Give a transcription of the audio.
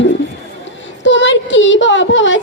তোমার কি বা অভাব আছে?